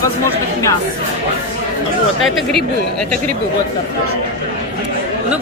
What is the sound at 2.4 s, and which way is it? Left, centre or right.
Speech, centre.